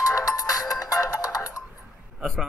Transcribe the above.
अस्सलाम।